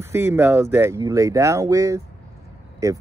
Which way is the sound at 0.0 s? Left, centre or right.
Centre.